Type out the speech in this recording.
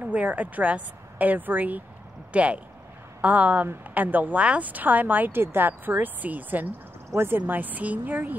Wear a dress every day. And the last time I did that for a season was in my senior